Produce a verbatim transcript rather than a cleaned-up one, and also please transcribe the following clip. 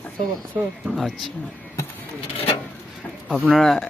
ছ বছর। আচ্ছা, আপনারা।